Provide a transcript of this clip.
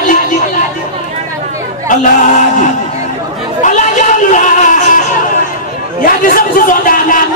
Alaaji Alaaji Fallu yaa di sam su soo daan.